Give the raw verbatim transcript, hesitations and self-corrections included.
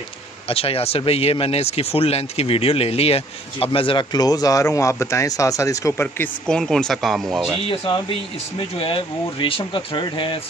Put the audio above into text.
अच्छा यासिर भाई, ये मैंने इसकी फुल लेंथ की वीडियो ले ली है, अब मैं ज़रा क्लोज आ रहा हूँ, आप बताएं साथ साथ इसके ऊपर किस कौन कौन सा काम हुआ हुआ है। जी असाम भाई, इसमें जो है वो रेशम का थ्रेड है।